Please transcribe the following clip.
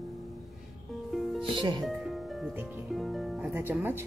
शहद, ये देखिए आधा चम्मच।